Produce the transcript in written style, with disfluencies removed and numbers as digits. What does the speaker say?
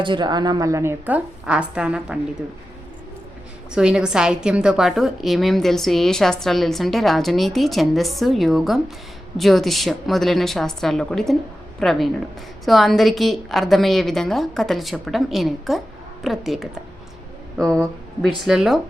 రానా మల్లన యొక్క ఆస్థాన పండితుడు. సో ఈయనకు సాహిత్యంతో పాటు ఏమేమి తెలుసు, ఏ ఏ శాస్త్రాలు తెలుసు అంటే రాజనీతి, ఛందస్సు, యోగం, జ్యోతిష్యం మొదలైన శాస్త్రాల్లో కూడా ఇతను ప్రవీణుడు. సో అందరికీ అర్థమయ్యే విధంగా కథలు చెప్పడం ఈయన యొక్క ప్రత్యేకత. సో బిట్స్లలో.